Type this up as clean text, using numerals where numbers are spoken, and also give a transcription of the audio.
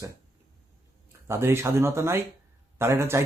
তাদের এই স্বাধীনতা নাই, তারা এটা চাই।